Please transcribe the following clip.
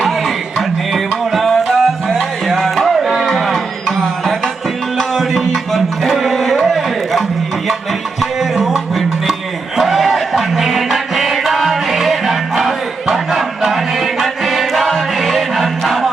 கண்ணே உனதாசையாலே கானகத்தில் ஓடி வந்து கட்டி என்னை சேரும் பெண்ணே. தன்னே நன்னே நானே நன்னா, தன்னம் தானே நன்னே நானே நன்னா.